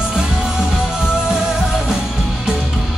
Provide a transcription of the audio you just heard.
(no speech)